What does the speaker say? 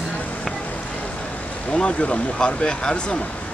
Ona görə müharibəyə hər zaman.